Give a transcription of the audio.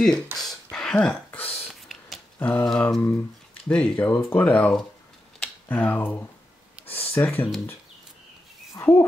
6 packs. There you go. We've got our second. Whew,